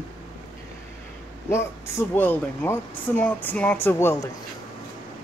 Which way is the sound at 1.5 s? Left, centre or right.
Centre.